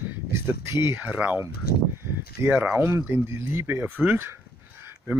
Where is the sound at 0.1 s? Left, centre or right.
Right.